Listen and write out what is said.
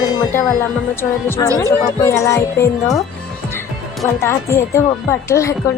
అనమాట. వాళ్ళ అమ్మమ్మ చూడండి జ్వరంతో పాపం ఎలా అయిపోయిందో. వాళ్ళ తాతయ్య అయితే బట్టలు లేకుండా.